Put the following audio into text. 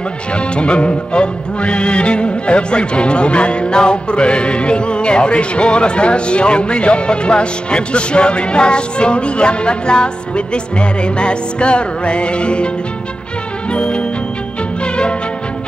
A gentleman of breeding, every rule will be obeyed. I'll be sure to pass in the upper class with this merry masquerade. In the upper class with this merry masquerade.